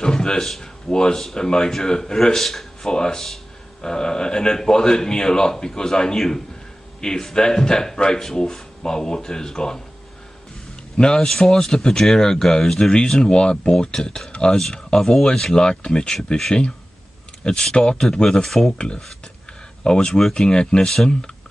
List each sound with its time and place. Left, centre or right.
0.0 s a sound: centre
0.5 s speech: centre
11.0 s speech: centre
19.8 s speech: centre